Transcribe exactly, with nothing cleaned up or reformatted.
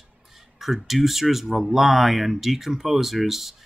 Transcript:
Producers rely on decomposers.